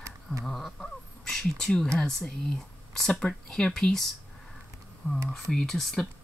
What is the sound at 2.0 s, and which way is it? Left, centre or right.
Speech, centre.